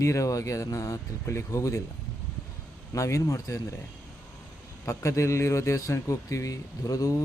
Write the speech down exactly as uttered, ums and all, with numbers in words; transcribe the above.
ಗಂಭೀರವಾಗಿ ಅದನ್ನು ತಿಳ್ಕೊಳ್ಳಿಕ್ಕೆ ಹೋಗುವುದಿಲ್ಲ. ನಾವೇನು ಮಾಡ್ತೇವೆ ಅಂದರೆ, ಪಕ್ಕದಲ್ಲಿರುವ ದೇವಸ್ಥಾನಕ್ಕೆ ಹೋಗ್ತೀವಿ, ದೂರ ದೂರ.